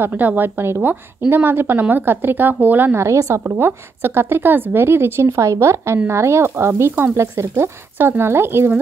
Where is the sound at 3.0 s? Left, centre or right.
Right.